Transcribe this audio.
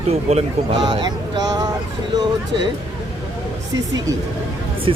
একটু বলেন, খুব ভালো হয়। একটা ছিল হচ্ছে সিসিই।